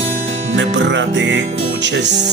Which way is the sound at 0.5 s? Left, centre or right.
Right.